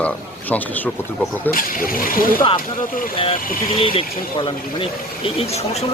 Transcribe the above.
সংশ্লিষ্ট কর্তৃপক্ষকে দেবো। তো আপনারা তো প্রতিদিনই দেখছেন করলা নদী, মানে এই সমস্যাগুলো।